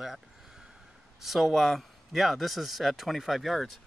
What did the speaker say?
That. So yeah, this is at 25 yards.